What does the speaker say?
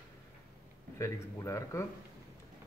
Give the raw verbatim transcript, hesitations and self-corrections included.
Felix Bulearcă.